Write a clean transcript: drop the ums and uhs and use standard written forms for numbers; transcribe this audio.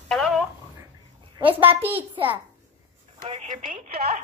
Hello? Where's my pizza? Where's your pizza?